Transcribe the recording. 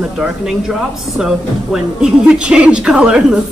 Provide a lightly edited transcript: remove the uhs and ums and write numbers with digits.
The darkening drops, so when you change color in the